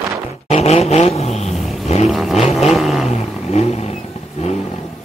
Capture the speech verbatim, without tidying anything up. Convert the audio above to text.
(no speech)